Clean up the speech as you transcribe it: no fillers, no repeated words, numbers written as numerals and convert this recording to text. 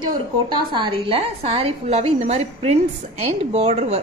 ஒரு கோட்டா சாரியில் சாரி ஃபுல்லாகவே இந்த மாதிரி prints and border.